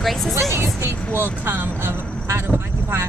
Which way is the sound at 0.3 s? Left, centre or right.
Right.